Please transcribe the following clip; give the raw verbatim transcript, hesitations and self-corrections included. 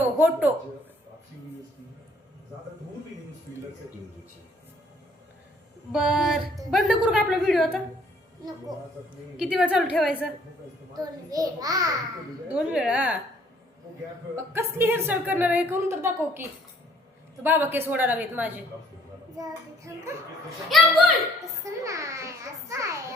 होटो. बर, बंद करू का आपला व्हिडिओ आता? नको. किती वेळ चालू ठेवायचा? दोन वेळा. दोन वेळा. मग कसली हेअरस्टाईल करणार आहे, करून तर दाखव की. बाबा केस ओढा लागलेत माझे. जाऊ दे, थांब का. तसं नाही, असं आहे.